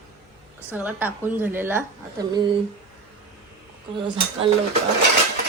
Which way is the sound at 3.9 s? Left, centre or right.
Centre.